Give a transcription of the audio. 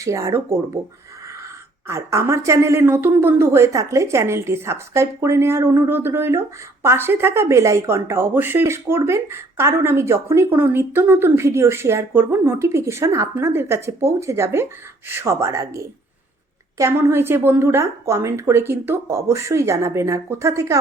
শেয়ারও করব। আর আমার চ্যানেলে নতুন বন্ধু হয়ে থাকলে চ্যানেলটি সাবস্ক্রাইব করে নেওয়ার অনুরোধ রইল। পাশে থাকা বেল আইকনটা অবশ্যই প্রেস করবেন, কারণ আমি যখনই কোনো নিত্য নতুন ভিডিও শেয়ার করব, নোটিফিকেশন আপনাদের কাছে পৌঁছে যাবে সবার আগে। কেমন হয়েছে বন্ধুরা, কমেন্ট করে কিন্তু অবশ্যই জানাবেন। আর কোথা থেকে